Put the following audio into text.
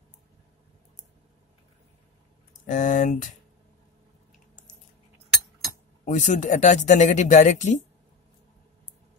And we should attach the negative directly.